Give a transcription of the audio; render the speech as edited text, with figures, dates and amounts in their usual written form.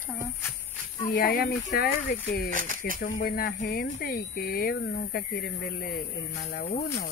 Y hay amistades de que son buena gente y que ellos nunca quieren verle el mal a uno.